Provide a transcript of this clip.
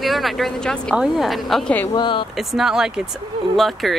The other night during the Jazz game. Oh yeah. Okay, well, it's not like it's luck or